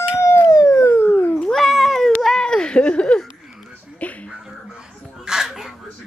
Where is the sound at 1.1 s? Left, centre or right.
Left.